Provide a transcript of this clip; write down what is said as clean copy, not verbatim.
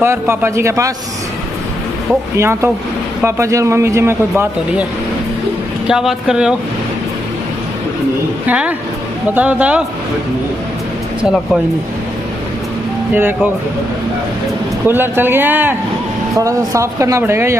पर पापा जी के पास। ओ यहाँ तो पापा जी और मम्मी जी में कोई बात हो रही है। क्या बात कर रहे हो? कुछ नहीं। हैं? बताओ बताओ। कुछ नहीं। चलो कोई नहीं। ये देखो कूलर चल गया है, थोड़ा सा साफ करना पड़ेगा ये।